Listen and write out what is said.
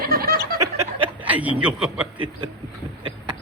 ไอ้หญิงยกเข้าไป